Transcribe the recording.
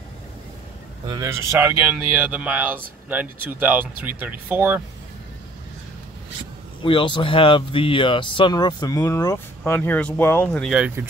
And then there's a shot again, the miles, 92,334. We also have the sunroof, the moonroof on here as well, and you got your